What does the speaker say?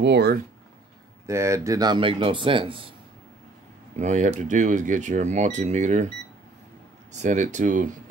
Board that did not make no sense. And all you have to do is get your multimeter, send it to